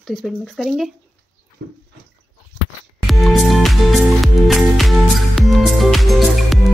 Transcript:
तो इस पर मिक्स करेंगे।